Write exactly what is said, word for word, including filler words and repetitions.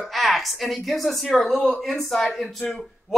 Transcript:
Acts, and he gives us here a little insight into what